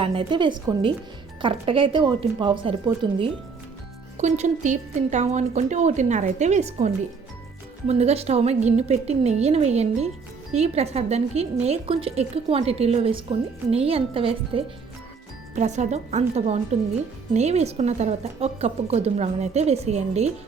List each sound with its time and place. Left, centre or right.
0.0 s a woman's voice: right